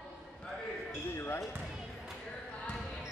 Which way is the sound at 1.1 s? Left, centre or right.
Left.